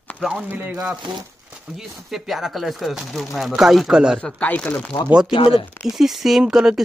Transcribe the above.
Brown मिलेगा आपको। ये सबसे प्यारा कलर इसका जो मैं बताना चाहूंगा, काई colour. Sky colour बहुत ही प्यारा बहुत ही मतलब है। इसी सेम कलर के।